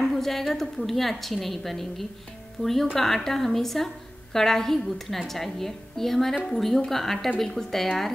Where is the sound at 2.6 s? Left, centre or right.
Left.